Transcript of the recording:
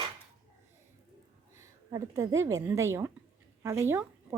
அடுத்தது வெந்தயம், அதையும்.